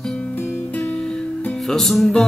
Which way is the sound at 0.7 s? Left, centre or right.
Left.